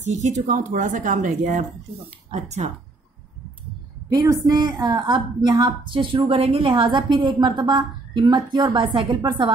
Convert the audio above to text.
सीख ही चुका हूँ, थोड़ा सा काम रह गया है अब। अच्छा, फिर उसने अब यहाँ से शुरू करेंगे। लिहाजा फिर एक मरतबा हिम्मत की और बाईसाइकिल पर सवार।